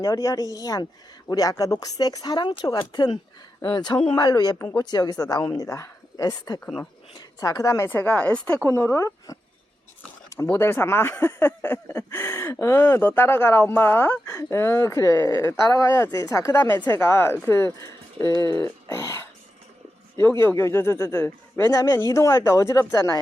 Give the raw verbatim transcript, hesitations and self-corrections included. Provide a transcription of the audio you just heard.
여리여리한 우리 아까 녹색 사랑초 같은 어, 정말로 예쁜 꽃이 여기서 나옵니다. 에스테크노. 자, 그 다음에 제가 에스테크노를 모델 삼아. 어, 너 따라가라 엄마. 어, 그래, 따라가야지. 자, 그 다음에 제가 그 에, 여기 여기 저 저 저 저 왜냐면 이동할 때 어지럽잖아요.